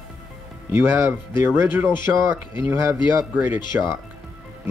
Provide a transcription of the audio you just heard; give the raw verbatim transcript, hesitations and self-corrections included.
You have the original shock and you have the upgraded shock.